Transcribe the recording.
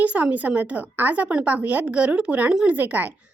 स्वामी समर्थ. आज आपण पाहूयात गरुड पुराण म्हणजे काय.